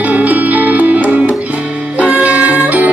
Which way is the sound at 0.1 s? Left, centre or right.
Right.